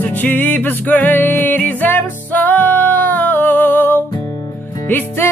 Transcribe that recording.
The cheapest grade he's ever sold. He's still.